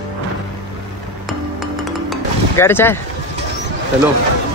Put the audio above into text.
गाड़ी चाय चलो।